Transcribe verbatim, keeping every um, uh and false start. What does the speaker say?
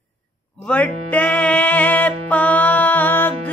وڈے بھاگ۔